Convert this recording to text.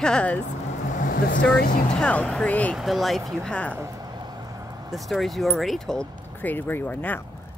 Because the stories you tell create the life you have. The stories you already told created where you are now.